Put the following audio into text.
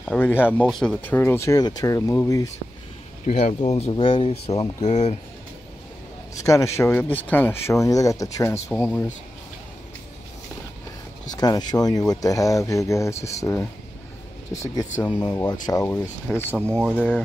I already have most of the turtles here, the turtle movies. Do have those already, so I'm good. Just kind of show you. I'm just kind of showing you. They got the Transformers. Just kind of showing you what they have here, guys. Just to get some watch hours. Here's some more there.